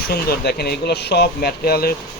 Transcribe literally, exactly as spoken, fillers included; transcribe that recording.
সুন্দর দেখেন, এগুলো সব ম্যাটেরিয়ালের।